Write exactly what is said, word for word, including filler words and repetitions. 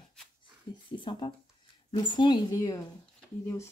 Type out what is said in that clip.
C'est sympa. Le fond, il est, euh, il est aussi.